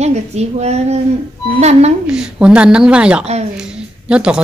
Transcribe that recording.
Ua Ntaj Neeb Vaj yom. Nyob tom qhov.